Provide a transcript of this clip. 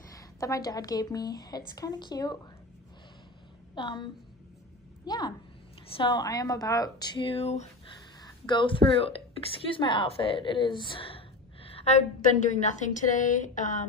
that my dad gave me. It's kind of cute. Yeah, so I am about to go through, excuse my outfit, it is, I've been doing nothing today.